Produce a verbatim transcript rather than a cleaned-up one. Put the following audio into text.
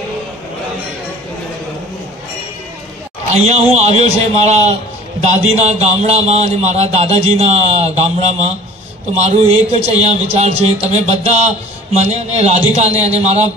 અહીંયા હું આવ્યો છે મારા દાદીના ગામડામાં અને મારા દાદાજીના ગામડામાં, તો મારું એક જ અહીંયા વિચાર છે, તમે બધા મને અને રાધિકાને અને મારા.